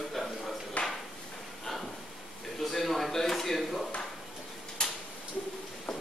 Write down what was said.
También va a ser la. ¿Ah? Entonces nos está diciendo.